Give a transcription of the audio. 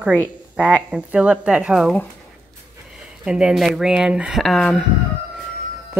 Concrete back and fill up that hole. And then they ran the